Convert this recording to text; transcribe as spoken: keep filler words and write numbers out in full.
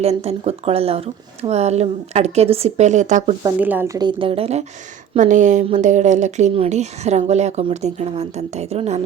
ಅಂತ ಕೂತ್ಕೊಳ್ಳಲ್ಲ ಅವರು. ಅಲ್ಲಿ ಅಡಿಕೆದು ಸಿಪ್ಪೆ ಎಲ್ಲ ಎತ್ತಾಕ್ಬಿಟ್ಟು ಬಂದಿಲ್ಲ ಆಲ್ರೆಡಿ. ಹಿಂದಗಡೆ ಮನೆ ಮುಂದೆಗಡೆ ಎಲ್ಲ ಕ್ಲೀನ್ ಮಾಡಿ ರಂಗೋಲಿ ಹಾಕೊಂಬಿಡ್ತೀನಿ ಕಣವ ಅಂತಂತಾಯಿದ್ರು. ನಾನು.